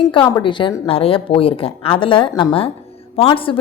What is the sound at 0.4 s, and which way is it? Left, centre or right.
A woman's voice, centre.